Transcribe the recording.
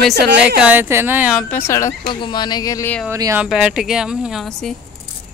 इसे लेकर आए थे ना यहाँ पे सड़क पर घुमाने के लिए, और यहाँ बैठ गए हम यहाँ से।